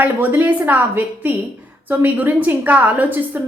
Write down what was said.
వాళ్ళు వదిలేసిన ఆ వ్యక్తి సో మీ గురించి ఇంకా ఆలోచిస్తున్నారు.